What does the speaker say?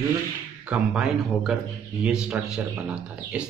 Unit combine होकर ये structure बनाता है। इस।